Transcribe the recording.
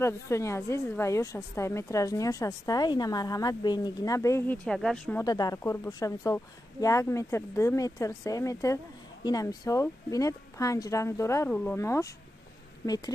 Дӯстони азиз, ваёш ҳастай, метражниёш ҳастай. Ина марҳамат, бенигина, бе ҳеч. Агар шумо да дар кор боша, мисол 1 метр, 2 метр, 3 метр. Ина мисол бинед, панҷ ранг дора рулонош метри.